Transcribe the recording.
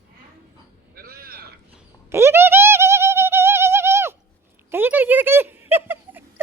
கையை கையை கையை கையை கையை கையை கையை கையை கழிக்குது கையை.